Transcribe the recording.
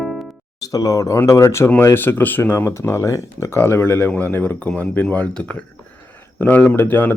The Lord. ஆண்டவர் ரட்சகருமாய் இயேசு கிறிஸ்துவின் நாமத்தினாலே இந்த காலை வேளையிலே உங்கள் அனைவருக்கும் அன்பின் வாழ்த்துக்கள். இதனால் நம்முடைய தியான